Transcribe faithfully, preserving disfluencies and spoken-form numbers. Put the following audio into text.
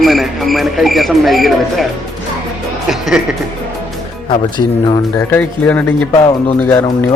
അമ്മേനെ അമ്മേനെ കഴിക്കാൻ സമ്മതിക്കരുത് കേട്ടാ. അപ്പൊ ചിന്നുന്റെ കഴിക്കൽ കണ്ടിട്ട് എനിക്ക് പാവം തോന്നി. കാരണം ഉണ്ണി.